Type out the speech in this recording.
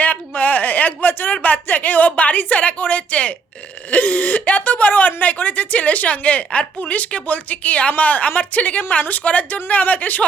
এক বছরের বাচ্চাকে ও বাড়ি ছাড়া করেছে। এত বড় অন্যায় করেছে ছেলের সঙ্গে। আর পুলিশকে বলছি কি, আমার ছেলেকে মানুষ করার জন্য আমাকে।